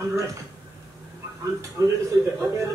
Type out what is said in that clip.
I'm going to sleep.